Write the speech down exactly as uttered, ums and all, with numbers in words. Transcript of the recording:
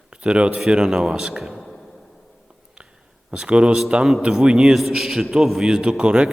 Które otwiera na łaskę. A skoro stan twój nie jest szczytowy, jest do korekty,